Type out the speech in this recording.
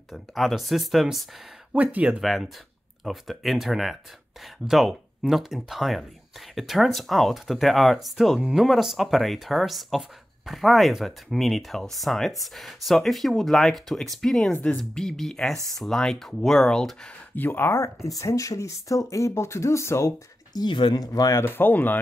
And other systems with the advent of the internet. Though not entirely. It turns out that there are still numerous operators of private Minitel sites, so if you would like to experience this BBS-like world, you are essentially still able to do so, even via the phone line.